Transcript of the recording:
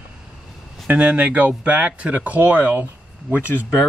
And then they go back to the coil, which is buried.